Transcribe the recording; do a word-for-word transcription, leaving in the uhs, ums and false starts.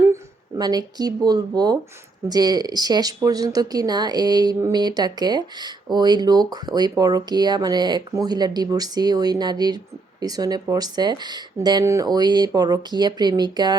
মানে কি বলবো যে শেষ পর্যন্ত কিনা এই মেয়েটাকে ওই লোক, ওই পরকীয়া মানে এক মহিলা ডিভোর্সি ওই নারীর পিছনে পড়ছে, দেন ওই পরকীয়া প্রেমিকা।